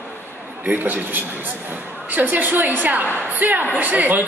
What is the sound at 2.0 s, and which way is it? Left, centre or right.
A woman's voice, right.